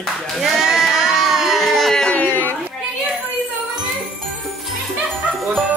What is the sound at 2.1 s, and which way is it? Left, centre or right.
Chatter, left.